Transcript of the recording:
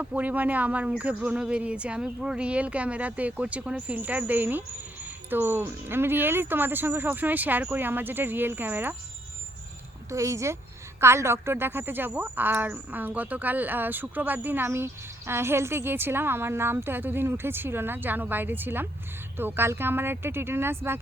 পরিমাণে আমার মুখে ব্রণ বেরিয়েছে। আমি পুরো রিয়েল ক্যামেরাতে করছি, কোনো ফিল্টার দেইনি। তো আমি রিয়েলি তোমাদের সঙ্গে সবসময় শেয়ার করি আমার যেটা রিয়েল ক্যামেরা। তো এই যে কাল ডক্টর দেখাতে যাব। আর গতকাল শুক্রবার দিন আমি হেলথে গিয়েছিলাম। আমার নাম তো এতদিন উঠেছিল না, জানো বাইরে ছিলাম। তো কালকে আমার একটা টিটেনাস বাকি।